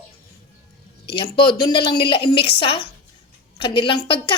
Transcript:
Yan po, doon na lang nila i-mix sa kanilang.